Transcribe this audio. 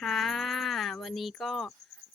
ค่ะ วันนี้ก็